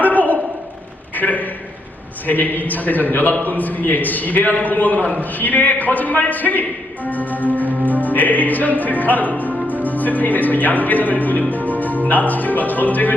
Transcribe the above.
가르보! 그래, 세계 2차 대전 연합군 승리에 지대한 공헌을 한 희대의 거짓말쟁이 에이전트 가르보. 스페인에서 양계장을 운영, 나치즘과 전쟁을.